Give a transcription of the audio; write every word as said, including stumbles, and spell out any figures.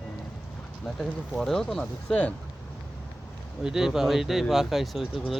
না, একটা কিছু পরেও তো না, দেখছেন? ওইটাই পা- ওইটাই পা খাইছে, ওই তো।